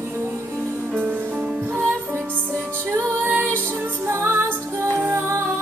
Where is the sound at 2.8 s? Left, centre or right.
Right.